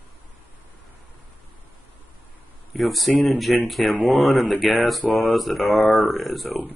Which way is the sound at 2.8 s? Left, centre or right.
Centre.